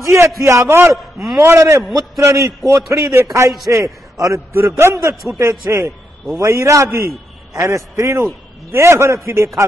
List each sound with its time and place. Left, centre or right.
0.0 s a man's voice: right
0.9 s a man's voice: centre
1.4 s a man's voice: right